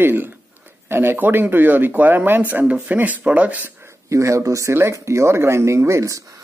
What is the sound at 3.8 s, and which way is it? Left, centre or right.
Speech, right.